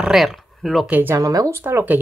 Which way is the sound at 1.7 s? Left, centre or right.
Right.